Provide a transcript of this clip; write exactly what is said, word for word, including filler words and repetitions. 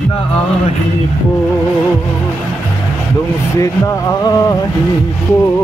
Na hi po lung se na hi po.